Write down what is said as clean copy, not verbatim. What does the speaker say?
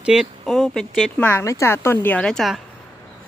เจ็ดโอ้เป็นเจ็ดหมากเลยจ้าต้นเดียวเลยจ้า